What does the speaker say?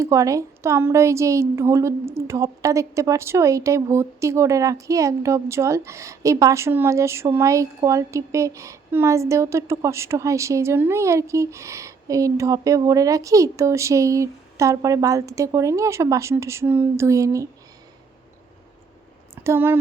করে। তো আমরা ওই যে এই হলুদ ঢপটা দেখতে পাচ্ছ, এইটাই ভর্তি করে রাখি এক ঢপ জল। এই বাসন মাজার সময় কল টিপে মাজতেও তো একটু কষ্ট হয়, সেই জন্যই আর কি এই ঢপে ভরে রাখি। তো সেই তারপরে বালতিতে করে নিয়ে সব বাসন টাসন ধুয়ে নিই। তো আমার।